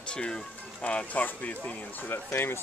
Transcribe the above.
To talk to the Athenians. So that famous